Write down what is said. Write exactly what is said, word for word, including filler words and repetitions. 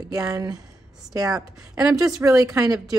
Again, stamp. And I'm just really kind of doing